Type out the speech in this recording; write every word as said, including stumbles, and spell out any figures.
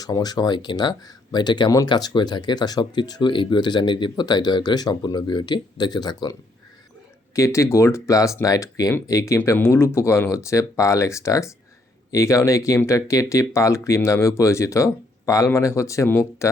সমস্যা হয় কিনা বা এটা কেমন কাজ করে থাকে তা সব কিছু এই ভিডিওতে জানিয়ে দিব, তাই দয়া করে সম্পূর্ণ ভিডিওটি দেখতে থাকুন। K T gold plus night cream, এই ক্রিমটার মূল উপকরণ হচ্ছে পার্ল এক্সট্রাক্টস। এই কারণে এই ক্রিমটা কেটি পাল ক্রিম নামেও পরিচিত। পাল মানে হচ্ছে মুক্তা।